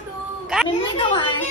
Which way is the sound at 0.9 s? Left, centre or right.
Centre.